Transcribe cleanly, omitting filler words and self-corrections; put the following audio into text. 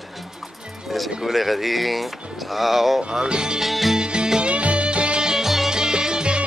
Teşekkür ederim. Ciao.